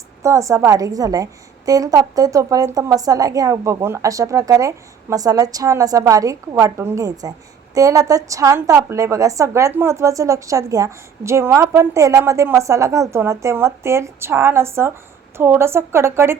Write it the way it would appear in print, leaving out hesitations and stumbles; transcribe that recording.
असा बारीक झाला आहे. तेल तापतंय तोपर्यंत मसाला घ्या बघून. अशा प्रकारे मसाला छान असा बारीक वाटून घ्यायचा आहे. तेल आता छान तापले बघा. सगळ्यात महत्त्वाचं लक्षात घ्या, जेव्हा आपण तेलामध्ये मसाला घालतो ना तेव्हा तेल छान असं थोडंसं कडकडीत.